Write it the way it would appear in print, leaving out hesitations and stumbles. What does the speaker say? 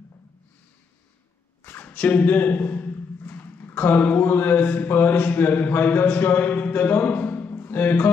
Şimdi kargo sipariş verdim. Haydar Şahin Usta'dan.